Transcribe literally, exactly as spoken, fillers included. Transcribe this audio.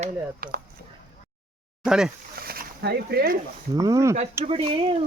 కానీ hi friends, కష్టపడి.